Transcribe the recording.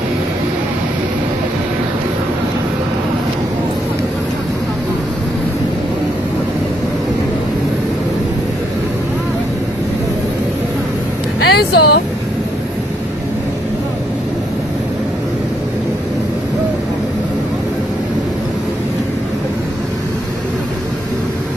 Enzo.